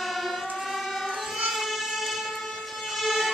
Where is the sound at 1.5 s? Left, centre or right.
Centre.